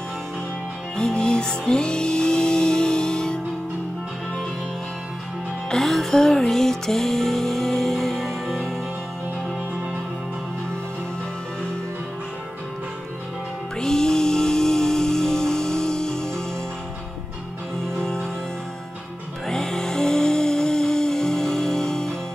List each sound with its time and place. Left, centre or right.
0.9 s music: centre
5.7 s music: centre
13.7 s music: centre
17.8 s music: centre
19.4 s music: centre